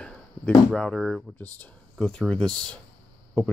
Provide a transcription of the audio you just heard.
The router will just go through this opening.